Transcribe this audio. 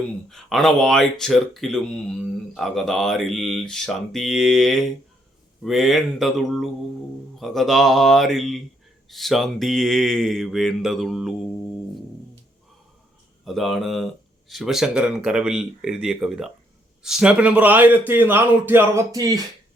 അണവായി ചേർക്കിലും അകതാരിൽ ശാന്തിയേ വേണ്ടതുള്ളൂ, അകതാരിൽ ശാന്തിയേ വേണ്ടതുള്ളൂ. അതാണ് ശിവശങ്കരൻ കരവിൽ എഴുതിയ കവിത. Snap number 1460.